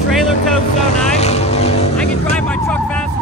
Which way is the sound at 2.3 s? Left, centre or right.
Centre.